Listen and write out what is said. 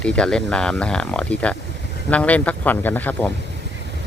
ที่จะเล่นน้ำนะฮะเหมาะที่จะ นั่งเล่นพักผ่อนกันนะครับผม